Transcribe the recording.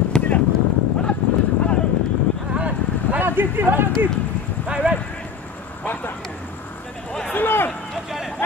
Still on.